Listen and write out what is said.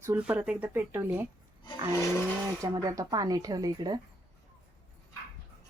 चूल परत एकदा पेटवली आहे आणि याच्यामध्ये आता पाणी ठेवलं इकडं.